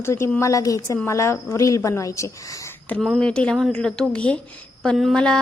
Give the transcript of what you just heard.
होती, मला घ्यायचं, मला रील बनवायचे. तर मग मी तिला म्हटलं, तू घे, पण मला.